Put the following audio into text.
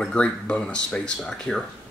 Of great bonus space back here.